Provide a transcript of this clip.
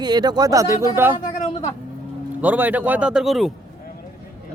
এটা কয় দাঁত এই গরুটা? বড় ভাই, এটা কয় দাঁতের গরু?